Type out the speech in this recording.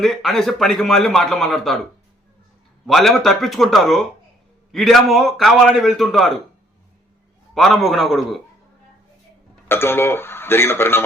అనేసి పనికి మళ్ళీ మాటలు మాట్లాడతాడు. వాళ్ళేమో తప్పించుకుంటారు, ఈడేమో కావాలని వెళ్తుంటాడు. పారమోకు నా కొడుకు. గతంలో జరిగిన పరిణామాలు.